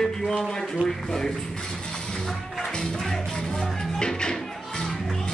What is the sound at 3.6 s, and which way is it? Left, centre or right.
Music, left.